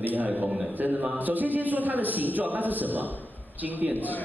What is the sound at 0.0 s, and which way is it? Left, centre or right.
A man's voice, right.